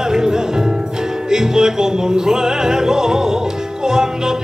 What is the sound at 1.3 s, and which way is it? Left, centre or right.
Opera, right.